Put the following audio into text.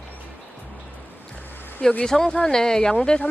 여기 성산에 양대